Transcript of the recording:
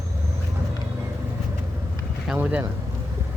কামড় দেয় না।